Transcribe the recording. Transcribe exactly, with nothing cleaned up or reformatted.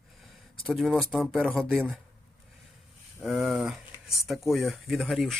сто дев'яносто ампер годин. Е, з такою відгорівшою.